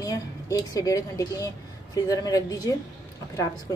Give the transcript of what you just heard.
1 से 1.5 घंटे के लिए फ्रीज़र में रख दीजिए और फिर आप इसको।